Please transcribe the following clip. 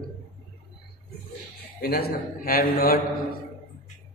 Have not.